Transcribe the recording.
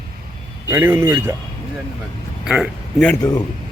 വേണമെങ്കിൽ ഒന്ന് മേടിച്ചാ. ഞാൻ അടുത്തത് നോക്ക്.